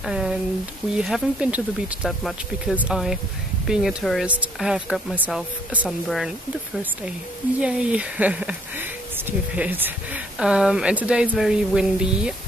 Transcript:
And we haven't been to the beach that much because I, being a tourist, I have got myself a sunburn the first day. Yay! Stupid. And today is very windy.